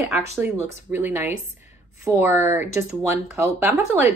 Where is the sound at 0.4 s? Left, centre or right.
Centre.